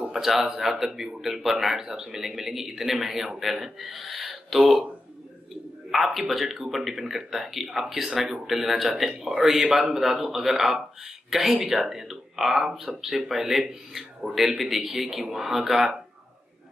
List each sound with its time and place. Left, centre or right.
0.1 s speech: centre
5.9 s a man's voice: centre
14.2 s a man's voice: right
15.0 s speech: centre